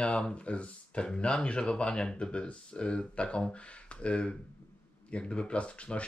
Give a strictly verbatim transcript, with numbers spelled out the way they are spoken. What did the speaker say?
Z terminami żerowania, jak gdyby z taką jak gdyby plastycznością.